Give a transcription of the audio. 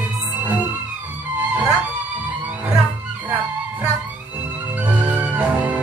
Rap, rap, rap, rap.